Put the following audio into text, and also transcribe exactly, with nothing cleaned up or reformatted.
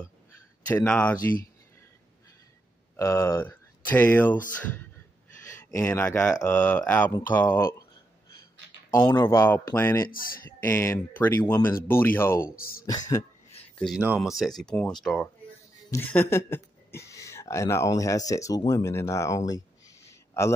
Technology, uh, Tales, and I got an album called Owner of All Planets and Pretty Women's Booty Holes. 'Cause you know I'm a sexy porn star. And I only have sex with women, and I only, I love.